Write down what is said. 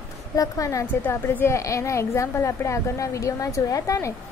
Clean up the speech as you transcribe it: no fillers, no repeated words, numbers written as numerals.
લખવાના છે. તો આપણે જે એના એક્ઝામ્પલ આપણે આગળના વિડીયોમાં જોયા હતા ને.